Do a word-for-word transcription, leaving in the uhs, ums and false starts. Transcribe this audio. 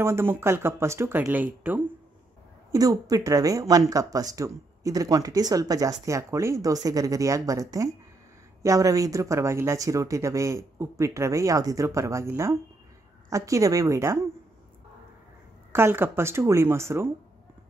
ಒಂದು ಮುಕ್ಕಾಲು ಕಪ್ಪಷ್ಟು ಕಡಲೆ ಹಿಟ್ಟು. ಇದು ಉಪ್ಪಿಟ್ಟು ರವೆ ಒಂದು ಕಪ್ಪಷ್ಟು. ಇದ್ರ ಕ್ವಾಂಟಿಟಿ ಸ್ವಲ್ಪ ಜಾಸ್ತಿ ಹಾಕ್ಕೊಳ್ಳಿ, ದೋಸೆ ಗರಿಗರಿಯಾಗಿ ಬರುತ್ತೆ. ಯಾವ ರವೆ ಇದ್ದರೂ ಪರವಾಗಿಲ್ಲ, ಚಿರೋಟಿ ರವೆ, ಉಪ್ಪಿಟ್ಟು ರವೆ ಯಾವುದಿದ್ರೂ ಪರವಾಗಿಲ್ಲ. ಅಕ್ಕಿ ರವೆ ಬೇಡ. ಕಾಲು ಕಪ್ಪಷ್ಟು ಹುಳಿ ಮೊಸರು.